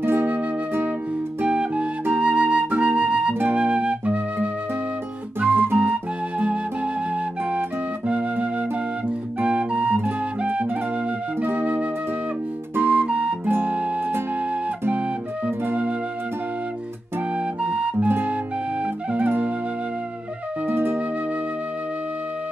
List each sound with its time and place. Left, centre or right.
0.0 s music: right
1.4 s music: right
2.1 s flute: right
5.4 s music: right
9.4 s flute: right
11.4 s music: right
12.8 s music: right
13.5 s music: right
15.4 s music: right
17.6 s music: right
19.1 s music: right
20.6 s flute: right